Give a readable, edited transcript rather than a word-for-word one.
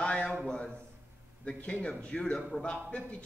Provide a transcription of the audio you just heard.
Was the king of Judah for about 52